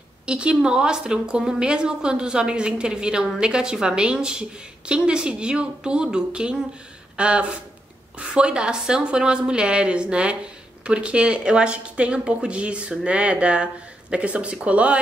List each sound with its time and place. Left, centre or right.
0.3 s a woman's voice: right